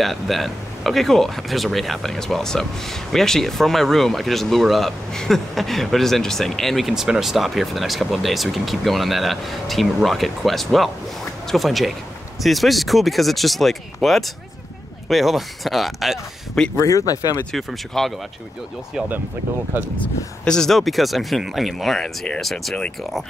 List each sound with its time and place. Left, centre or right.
0.0 s speech: centre
6.9 s speech: centre
16.8 s speech: left
17.5 s speech: centre
20.4 s speech: centre